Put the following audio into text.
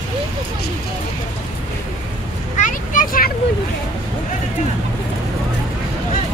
আরেকটা ঝালমুড়ি।